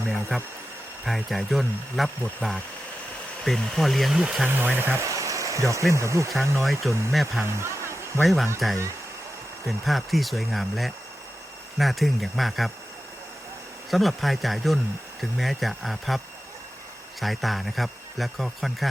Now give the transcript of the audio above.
แมวครับ พายจ่าย่นรับบทบาท เป็นพ่อเลี้ยงลูกช้างน้อยนะครับ หยอกเล่นกับลูกช้างน้อยจนแม่พังไว้วางใจ เป็นภาพที่สวยงามและ น่าทึ่งอย่างมากครับ สำหรับพายจ่าย่นถึงแม้จะอาภัพ สายตานะครับ และก็ค่อนข้าง